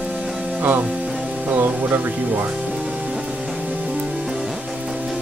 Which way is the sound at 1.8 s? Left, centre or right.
Right.